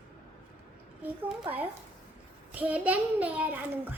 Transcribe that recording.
이건가요? 대댄레라는 거예요.